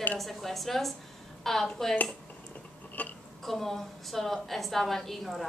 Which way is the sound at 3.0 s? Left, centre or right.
Left.